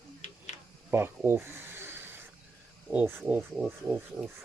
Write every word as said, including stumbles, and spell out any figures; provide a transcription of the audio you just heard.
Bak of. Of of of of of.